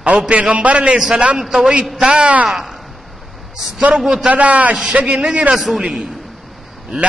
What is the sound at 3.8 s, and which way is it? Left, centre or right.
Speech, right.